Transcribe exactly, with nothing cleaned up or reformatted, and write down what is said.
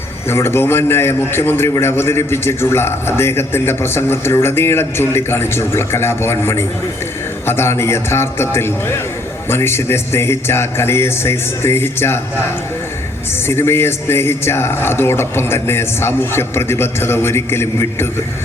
നമ്മുടെ ബഹുമാനായ മുഖ്യമന്ത്രി ഇവിടെ അവതരിപ്പിച്ചിട്ടുള്ള, അദ്ദേഹത്തിന്റെ പ്രസംഗത്തിലുടനീളം ചൂണ്ടിക്കാണിച്ചിട്ടുള്ള കലാഭവൻ മണി, അതാണ് യഥാർത്ഥത്തിൽ മനുഷ്യനെ സ്നേഹിച്ച, കലയെ സ്നേഹിച്ച, സിനിമയെ സ്നേഹിച്ച, അതോടൊപ്പം തന്നെ സാമൂഹ്യ പ്രതിബദ്ധത ഒരിക്കലും വിട്ടു.